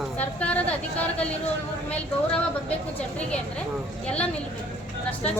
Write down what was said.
ಸರ್ಕಾರದ ಅಧಿಕಾರದಲ್ಲಿರುವವ್ರ ಮೇಲೆ ಗೌರವ ಬರಬೇಕು ಜನರಿಗೆ ಅಂದ್ರೆ ಎಲ್ಲ ನಿಲ್ಬೇಕು. ಭ್ರಷ್ಟಾಚಾರ.